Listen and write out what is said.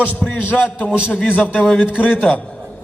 Можеш приїжджати, тому що віза в тебе відкрита.